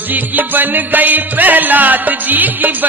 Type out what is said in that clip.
जी की बन गई, प्रहलाद जी की।